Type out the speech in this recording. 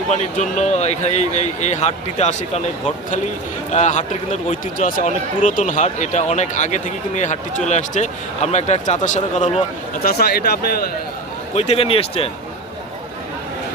কুরবানির জন্য এখানে এই এই এই হাটটিতে আসে, কারণ এই ভটখালি হাটের কিন্তু একটা ঐতিহ্য আছে, অনেক পুরাতন হাট, এটা অনেক আগে থেকে কিন্তু এই হাটটি চলে আসছে। আমরা একটা চাচার সাথে কথা বলবো। চাচা, এটা আপনি কই থেকে নিয়ে এসছেন?